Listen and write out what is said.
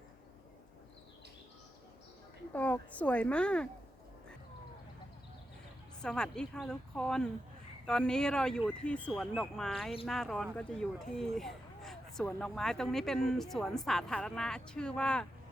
ดอกสวยมาก สวัสดีค่ะทุกคน ตอนนี้เราอยู่ที่สวนดอกไม้ หน้าร้อนก็จะอยู่ที่ สวนดอกไม้ ตรงนี้เป็นสวนสาธารณะชื่อว่า